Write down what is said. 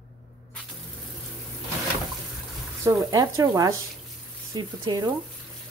So after wash sweet potato,